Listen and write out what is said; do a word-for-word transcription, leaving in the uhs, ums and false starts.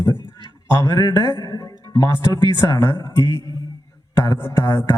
അവരുടെ മാസ്റ്റർ പീസാണ് ഈ.